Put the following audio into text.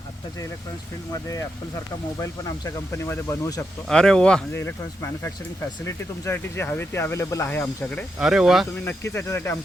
आत्ताच्या इलेक्ट्रॉनिक्स फील्डमध्ये ॲपलसारखा मोबाईल पण आमच्या कंपनीमध्ये बनवू शकतो. अरे वा. म्हणजे electronics manufacturing facility तुमच्यासाठी जी हवी ती अवेलेबल आहे आमच्याकडे. अरे वा. आणि तुम्ही नक्कीच याच्यासाठी.